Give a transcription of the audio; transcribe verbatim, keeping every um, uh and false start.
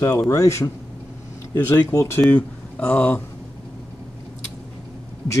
Acceleration is equal to uh, g.